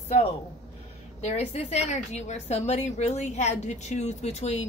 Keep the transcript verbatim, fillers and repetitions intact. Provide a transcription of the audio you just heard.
So there is this energy where somebody really had to choose between